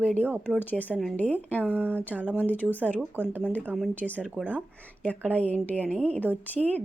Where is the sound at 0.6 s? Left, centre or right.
Left.